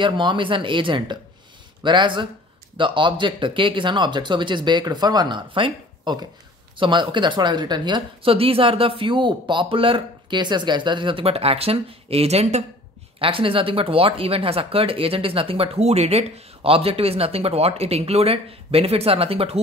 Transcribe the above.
Here mom is an agent, whereas the object cake is an object, so which is baked for 1 hour. Fine. Okay. So okay, that's what I've written here. So these are the few popular cases, guys. That is nothing but action, agent. Action is nothing but what event has occurred. Agent is nothing but who did it. Objective is nothing but what it included. Benefits are nothing but who